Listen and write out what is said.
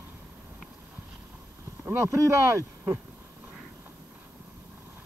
Jdem na freeride.